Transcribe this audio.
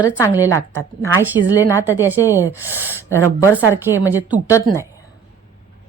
चांगले लागतात. नाही शिजले ना तर ते असे रब्बरसारखे, म्हणजे तुटत नाही.